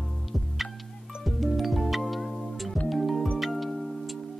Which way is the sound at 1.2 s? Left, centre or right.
Centre.